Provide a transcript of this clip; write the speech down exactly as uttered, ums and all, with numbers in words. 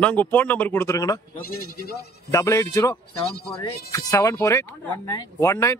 உங்க phone number கொடுத்துருங்கண்ணா. Double eight zero Double eight zero seven four eight seven four eight one nine one nine.